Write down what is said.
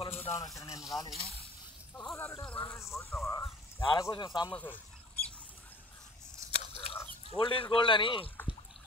చూద్దామని వచ్చిన నేను రాలేదు. ఆడ కోసం సామసుడు old is gold అని.